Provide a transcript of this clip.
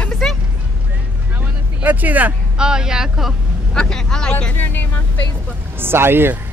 Let me see. I want to see. Está chida. Oh, yeah, cool. Okay, I like it. What's your name on Facebook? Zair.